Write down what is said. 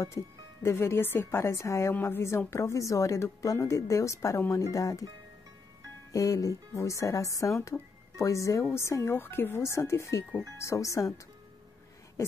Deveria ser para Israel uma visão provisória do plano de Deus para a humanidade. Ele vos será santo, pois eu, o Senhor que vos santifico, sou santo.